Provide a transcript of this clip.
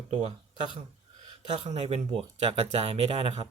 ตัว ถ้าข้างในเป็นบวกจะกระจายไม่ได้นะครับ